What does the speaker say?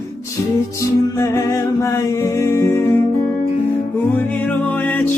지친 내 마음 위로해.